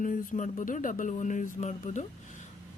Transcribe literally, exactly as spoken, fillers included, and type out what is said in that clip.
Use ಮಾಡ್ಬೋದು, double ಓನು use ಮಾಡ್ಬೋದು.